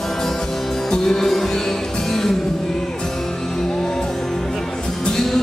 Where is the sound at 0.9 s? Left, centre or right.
Centre.